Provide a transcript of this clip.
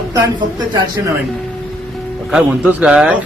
फक्त आणि फक्त 499. काय म्हणतोस काय?